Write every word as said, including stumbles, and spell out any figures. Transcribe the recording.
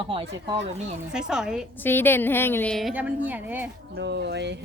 หอยใส่คอแบบนี้นี่ ใส่สอย สีเด่นแห้งเลย อย่ามันเหี่ยเด้ โดย